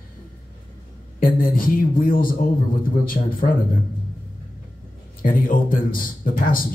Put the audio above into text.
And then he wheels over with the wheelchair in front of him, and he opens the passenger.